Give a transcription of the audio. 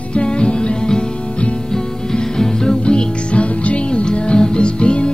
And gray. For weeks all I've dreamed of is being.